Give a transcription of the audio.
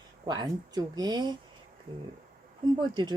그 안쪽에 그 폼보드를.